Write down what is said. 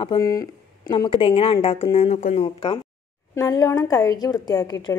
അപ്പം നമുക്കിതെങ്ങനെയാണ് ഉണ്ടാക്കുന്നതെന്നൊക്കെ നോക്കാം. നല്ലോണം കഴുകി വൃത്തിയാക്കിയിട്ടുള്ള.